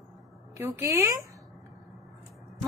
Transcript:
क्योंकि।